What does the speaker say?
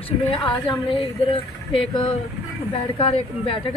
में आज हमने इधर एक बैठकर एक बैठक।